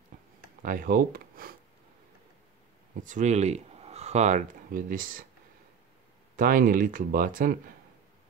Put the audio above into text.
I hope. It's really hard with this tiny little button.